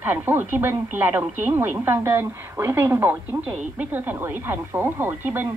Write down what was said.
Thành phố Hồ Chí Minh là đồng chí Nguyễn Văn Nên, Ủy viên Bộ Chính trị, Bí thư Thành ủy Thành phố Hồ Chí Minh.